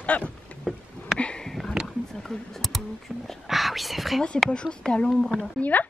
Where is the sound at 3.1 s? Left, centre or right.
Centre.